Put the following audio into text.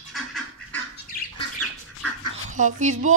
Hafiz.